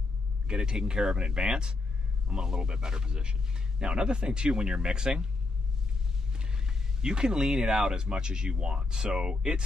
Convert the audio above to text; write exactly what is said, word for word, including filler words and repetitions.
Get it taken care of in advance. I'm in a little bit better position. Now, another thing too, when you're mixing, you can lean it out as much as you want. So it's